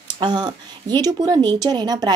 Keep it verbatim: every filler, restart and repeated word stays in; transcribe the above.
आ, ये जो पूरा नेचर है ना।